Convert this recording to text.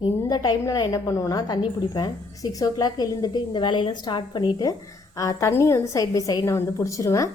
இந்த டைமில் நான் என்ன பண்ணுவேன்னா தண்ணி பிடிப்பேன். 6 o'clock எழுந்துட்டு இந்த வேலையெல்லாம் ஸ்டார்ட் பண்ணிவிட்டு தண்ணி வந்து side by side நான் வந்து பிடிச்சிருவேன்.